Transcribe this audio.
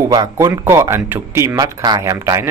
ဝႃႈ ၵူၼ်းၵေႃႉဢၼ်ထုၵ်ႇတီႉမတ်ႉၶႃႈႁႅမ်တၢႆၼၼ်ႉ